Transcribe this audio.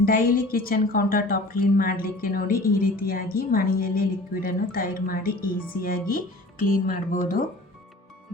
Daily kitchen counter top clean ಮಾಡಲಿಕ್ಕೆ ನೋಡಿ, ಈ ರೀತಿಯಾಗಿ ಮನೆಯಲ್ಲೇ ಲಿಕ್ವಿಡನ್ನು ತಯಾರು ಮಾಡಿ ಈಸಿಯಾಗಿ ಕ್ಲೀನ್ ಮಾಡ್ಬೋದು.